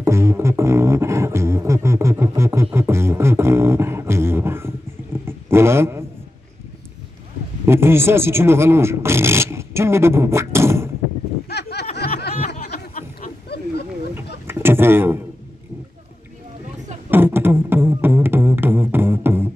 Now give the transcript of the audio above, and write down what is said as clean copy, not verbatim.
Voilà. Et puis ça, si tu le rallonges, tu le mets debout. Tu fais.